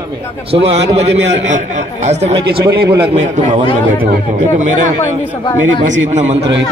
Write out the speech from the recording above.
सुबह 8 बजे मैं आज तक मैं किसी को नहीं बोला कि मैं तुम हवन में बैठो, क्योंकि मेरे पास इतना मंत्र है।